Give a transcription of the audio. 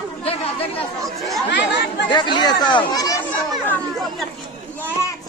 देख लिए सब।